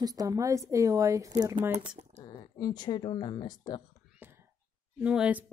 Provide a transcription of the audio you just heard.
Ցույց տամ, այս AOI ֆիրմայից ինչեր ունեմ այստեղ։ Նու այս։